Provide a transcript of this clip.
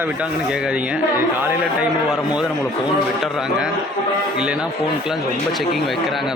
விட்டாங்கன்னு கேட்காதீங்க. இது காலையில் டைமு வரும்போது நம்மளை ஃபோன் விட்டுறாங்க. இல்லைன்னா ஃபோனுக்கெலாம் ரொம்ப செக்கிங் வைக்கிறாங்க.